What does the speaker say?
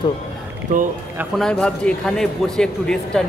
তো এখন আমি ভাবছি এখানে বসে একটু রেস্টটা।